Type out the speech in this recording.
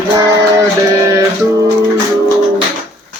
Birthday to you.